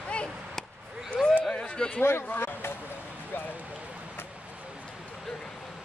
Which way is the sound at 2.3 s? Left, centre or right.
Left.